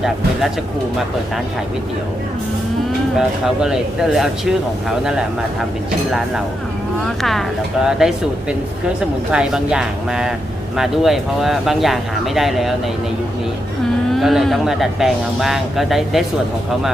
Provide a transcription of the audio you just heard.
จากเป็นราชครูมาเปิดร้านขายก๋วยเตี๋ยว ก็เขาก็เลยเอาชื่อของเขานั่นแหละมาทำเป็นชื่อร้านเรา อ๋อค่ะ แล้วก็ได้สูตรเป็นเครื่องสมุนไพรบางอย่างมาด้วย เพราะว่าบางอย่างหาไม่ได้แล้วในยุคนี้ ก็เลยต้องมาดัดแปลงเอาบ้าง ก็ได้ส่วนของเขามา